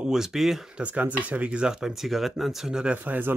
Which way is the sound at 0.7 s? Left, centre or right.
Right.